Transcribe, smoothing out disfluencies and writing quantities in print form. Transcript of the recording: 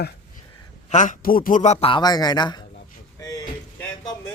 ฮะพูดว่าป๋าว่ายังไงนะ แกงต้มเนื้อ